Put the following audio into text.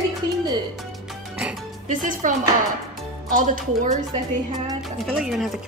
I cleaned it. This is from all the tours that they had. I feel like you're gonna have to.